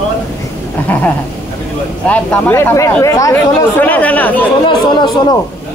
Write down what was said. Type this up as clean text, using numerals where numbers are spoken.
साहेब, थांबा ना, थांबा. साहेब, solo solo solo solo solo.